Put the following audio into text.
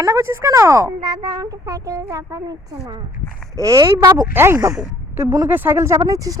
কান্না করছিস কেন? দাদা আমাকে সাইকেলে চাপা নিচ্ছে না। এই বাবু, এই বাবু, তুই বুনুকে সাইকেল চাপা নিচ্ছিস?